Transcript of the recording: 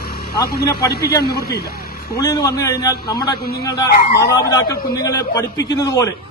ആ കുഞ്ഞിനെ പഠിപ്പിക്കാൻ നിവൃത്തിയില്ല. സ്കൂളിൽ നിന്ന് വന്നു കഴിഞ്ഞാൽ നമ്മുടെ കുഞ്ഞുങ്ങളുടെ മാതാപിതാക്കൾ കുഞ്ഞുങ്ങളെ പഠിപ്പിക്കുന്നത് പോലെ.